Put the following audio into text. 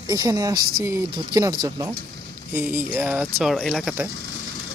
এখানে আসছি দুধ কেনার জন্য এই চর এলাকাতে।